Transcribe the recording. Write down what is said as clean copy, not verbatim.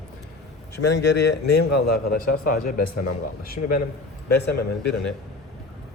Şimdi benim geriye neyim kaldı arkadaşlar? Sadece beslemem kaldı. Şimdi benim beslememin birini